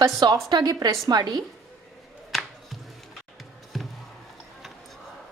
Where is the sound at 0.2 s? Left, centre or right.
Right.